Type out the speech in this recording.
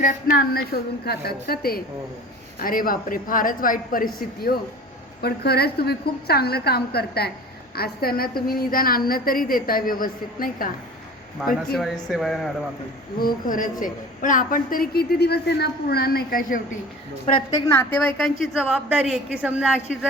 रत्न अन्न शोधून खातात का ते? हो. अरे बापरे, फारच वाईट परिस्थिती हो. पण खरंच तुम्ही खूप चांगलं काम करताय. आज त्यांना तुम्ही निदान अन्न तरी देताय व्यवस्थित, नाही का? मानवसेवा ही सेवा आहे मॅडम आपली. हो, खरंच आहे. पण आपण तरी किती दिवस त्यांना पुरणार नाही का? शेवटी प्रत्येक नातेवाईकांची जबाबदारी आहे की समजा अशी जर.